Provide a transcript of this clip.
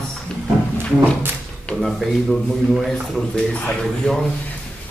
Con apellidos muy nuestros de esta región.